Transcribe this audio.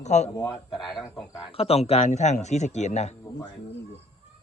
เขา บ่ตลาดกำลังต้องการ เขาต้องการอยู่ทางศรีสะเกษนะ บ่ค่อย สูงอยู่